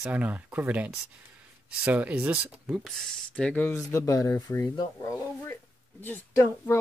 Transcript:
Oh no, Quiver Dance. So is this... Whoops, there goes the Butterfree. Don't roll over it. Just don't roll.